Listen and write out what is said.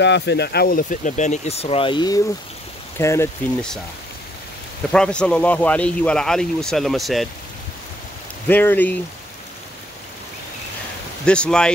In awwal fitna Bani Israel kanat fi nisa. The Prophet sallallahu alaihi wa sallam said, verily, this life